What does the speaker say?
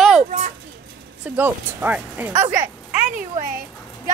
Goat. Rocky. It's a goat. All right. Anyways. Okay. Anyway.